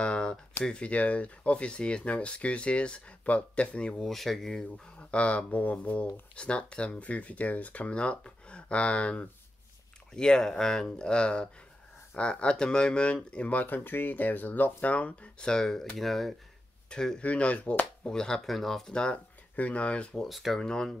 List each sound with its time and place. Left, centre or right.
0.0 s a sound: centre
0.7 s speech: left
4.0 s speech: centre
5.1 s speech: left
15.3 s speech: centre
17.2 s speech: left
18.0 s speech: centre
19.5 s speech: left
20.2 s speech: centre
20.5 s speech: centre